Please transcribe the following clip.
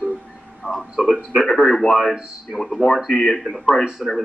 So it's very, very wise, with the warranty and the price and everything.